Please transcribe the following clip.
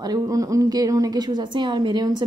और उन्होंने के शूज़ ऐसे हैं और मेरे उनसे।